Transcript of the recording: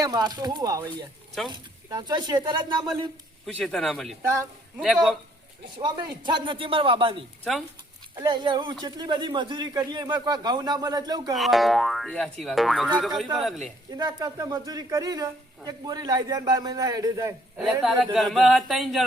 માર તો શું આવે યાર? ચમ? તાર તો શેતર જ ના મળ્યું. શું શેતર ના મળ્યું? તાર હું લે તો અમે ઈચ્છા જ નથી મારા બાબાની. ચમ? એટલે યાર, હું કેટલી બધી મજૂરી કરીએ, એમાં કોઈ ઘઉં ના મળે એટલે હું કરવાનું? એ સાચી વાત, મજૂરી તો કરવી પડે કે લે. એના કરતા મજૂરી કરીને એક બોરી લાવી દે, 12 મહિના હેડે જાય. એટલે તારા ઘરમાં હતા ત્રણ જણા.